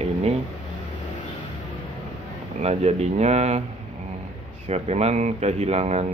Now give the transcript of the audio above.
Ini. Nah, jadinya Suhartiman kehilangan